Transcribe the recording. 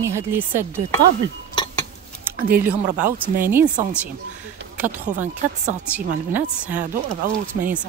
هاد les sets de table داير لهم 84 سنتيم، 84 سنتيم البنات، هادو 84.